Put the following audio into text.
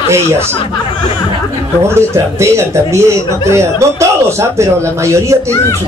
Ellas. Los hombres trampean también, no creas. No todos, ¿ah? Pero la mayoría tienen su